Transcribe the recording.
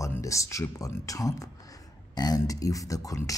On the strip on top, and if the